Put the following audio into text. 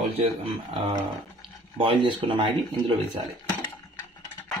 Boil చేసుకున్న Maggi ఇందులో వేసేయాలి.